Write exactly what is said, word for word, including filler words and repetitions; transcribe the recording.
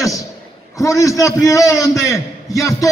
Χωρίς να πληρώνονται. Γι' αυτό.